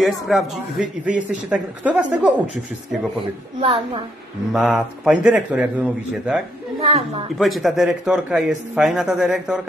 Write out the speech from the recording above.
Sprawdzi i wy jesteście tak. Kto was tego uczy wszystkiego, powiedz? Mama. Matko. Pani dyrektor, jak wy mówicie, tak? Mama. I powiedzcie, ta dyrektorka jest fajna, ta dyrektorka?